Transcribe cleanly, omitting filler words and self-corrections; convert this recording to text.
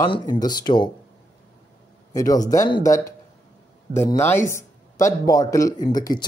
In the stove. It was then that the nice pet bottle in the kitchen.